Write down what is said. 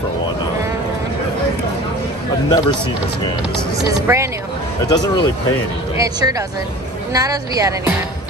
One now. I've never seen this game. This is brand new. It doesn't really pay anything. It sure doesn't. Not as of yet, anyway.